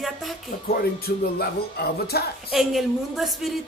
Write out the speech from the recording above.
De ataque. According to the level of attacks. En el mundo espiritual.